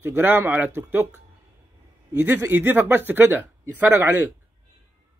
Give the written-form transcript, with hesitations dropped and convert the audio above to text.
انستجرام، على التيك توك، يضيفك بس كده يتفرج عليك.